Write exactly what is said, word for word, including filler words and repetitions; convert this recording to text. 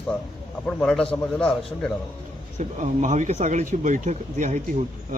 आपण मराठा समाजाला आरक्षण देणार आहोत. साहेब, अ, महाविकास आघाडीची बैठक जी आहे ती होत.